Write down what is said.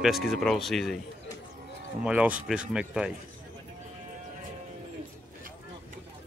Pesquisa pra vocês aí. Vamos olhar os preços como é que tá aí.